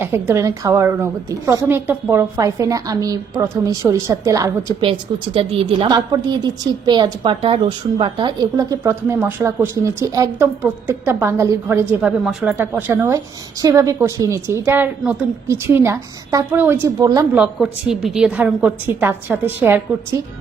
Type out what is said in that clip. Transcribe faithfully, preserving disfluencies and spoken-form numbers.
এক এক ধরনের খাওয়ার অনুভূতি। প্রথমে একটা বড় ফ্রাই প্যানে আমি প্রথমে সরিষার তেল আর হচ্ছে পেঁয়াজ কুচিটা দিয়ে দিলাম। তারপর দিয়ে দিচ্ছি পেঁয়াজ বাটা, রসুন বাটা। এগুলোকে প্রথমে মশলা কষিয়ে নিচ্ছি। একদম প্রত্যেকটা বাঙালির ঘরে যেভাবে মশলাটা কষানো হয় সেভাবে কষিয়ে নিচ্ছি, এটা আর নতুন কিছুই না। তারপরে ওই যে বললাম ব্লগ করছি, ভিডিও ধারণ করছি, তার সাথে শেয়ার করছি।